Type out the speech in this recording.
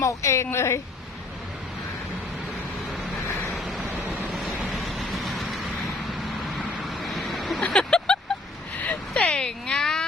หมกเองเลย เจ๋งอ่ะ